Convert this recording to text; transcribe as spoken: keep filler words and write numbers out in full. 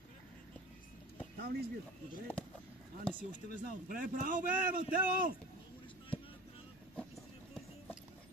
Там ли избира? Добре. А, не си още влезнал. Добре, браво бе, Матео!